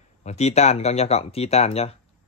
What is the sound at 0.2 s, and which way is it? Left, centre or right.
Speech, centre.